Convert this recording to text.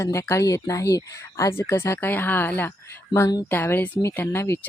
संध्याकाळी येत नाही, आज कसा काय हा आला? मग त्यावेळेस मी त्यांना विचार.